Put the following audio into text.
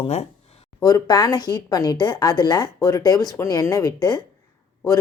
ஒரு பேனை ஹீட் பண்ணிவிட்டு அதில் ஒரு டேபிள் ஸ்பூன் எண்ணெய் விட்டு ஒரு